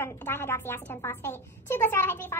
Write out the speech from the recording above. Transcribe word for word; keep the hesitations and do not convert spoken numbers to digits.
From dihydroxyacetone phosphate to glyceraldehyde three phosphate.